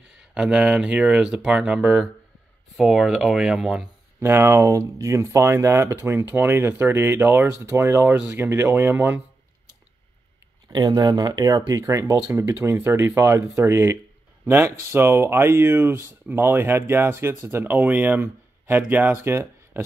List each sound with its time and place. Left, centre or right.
0.2 s speech: centre
4.2 s speech: right
6.2 s speech: right
11.0 s speech: right
19.2 s a sound: right